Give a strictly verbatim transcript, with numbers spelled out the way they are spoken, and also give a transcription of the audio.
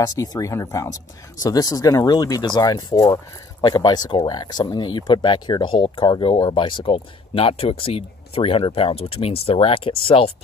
Capacity three hundred pounds. So this is gonna really be designed for like a bicycle rack, something that you put back here to hold cargo or a bicycle, not to exceed three hundred pounds, which means the rack itself.